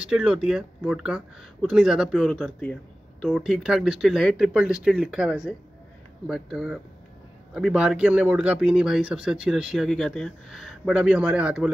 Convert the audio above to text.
Distilled होती है vodka उतनी ज़्यादा प्योर उतरती है। तो ठीक ठाक डिस्टिल्ड है, ट्रिपल डिस्टिल्ड लिखा है वैसे, बट अभी बाहर की हमने वोडका पी नहीं भाई, सबसे अच्छी रशिया की कहते हैं, बट अभी हमारे हाथ वो।